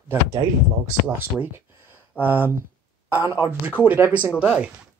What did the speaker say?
No, daily vlogs last week. And I recorded every single day.